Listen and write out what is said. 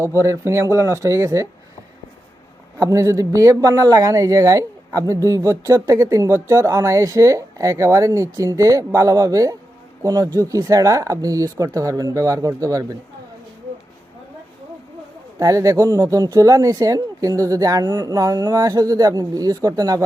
উপরের প্রিমিয়ামগুলো নষ্ট হয়ে গেছে। আপনি যদি বিএফ বার্নার লাগান এই জায়গায়, আপনি 2 বছর থেকে 3 বছর অনায়াসে একেবারে নিশ্চিন্তে ভালোভাবে কোনো ঝুঁকি ছাড়া আপনি ইউজ করতে পারবেন, ব্যবহার করতে পারবেন। তাহলে দেখুন, নতুন চুলা নিছেন, কিন্তু যদি 8-9 মাসও যদি আপনি ইউজ করতে না পারেন।